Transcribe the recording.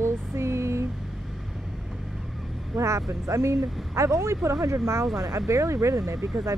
We'll see what happens. I mean, I've only put 100 miles on it. I've barely ridden it because I've